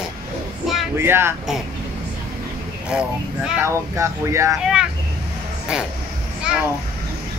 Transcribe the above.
Kuya. Oh, natawag ka, kuya. Oh.